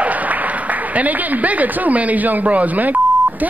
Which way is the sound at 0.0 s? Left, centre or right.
Right.